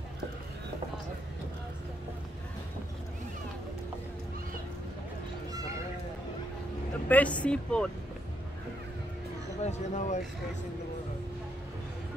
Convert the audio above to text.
The best seafood. The best, you know, it's in the water.